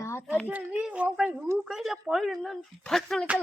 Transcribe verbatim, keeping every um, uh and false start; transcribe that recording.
એટલે ઈ ઓમ કઈ હું કઈ એટલે પડી ફસ.